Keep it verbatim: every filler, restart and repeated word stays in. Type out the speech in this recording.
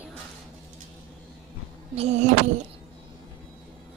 മെല്ലെ മെല്ലെ.